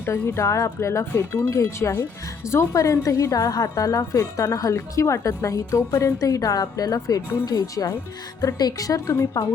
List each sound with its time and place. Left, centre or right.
0.0 s speech: left
7.5 s speech: left
8.4 s a woman's voice: left